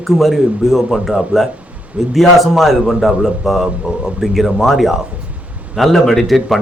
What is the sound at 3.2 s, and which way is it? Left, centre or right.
A man's voice, centre.